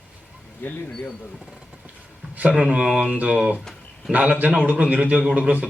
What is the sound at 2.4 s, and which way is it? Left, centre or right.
Speech, right.